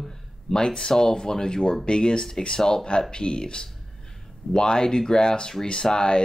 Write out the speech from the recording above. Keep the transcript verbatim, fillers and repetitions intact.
might solve one of your biggest Excel pet peeves. Why do graphs resize?